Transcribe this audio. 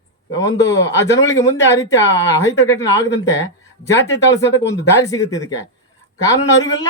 ಒಂದು ಆ ಜನಗಳಿಗೆ ಮುಂದೆ ಆ ರೀತಿ ಅಹಿತ ಘಟನೆ ಆಗದಂತೆ ಜಾತಿ ತಾಳಿಸೋದಕ್ಕೆ ಒಂದು ದಾರಿ ಸಿಗುತ್ತೆ. ಇದಕ್ಕೆ ಕಾನೂನು ಅರಿವಿಲ್ಲ.